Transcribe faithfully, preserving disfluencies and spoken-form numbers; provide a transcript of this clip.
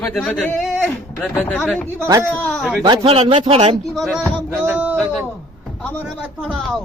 আমি কি বাজাই? বাইত ফাড়ান, বাইত ফাড়ান। কি বাজাই আমার বাইত ফাড়াও।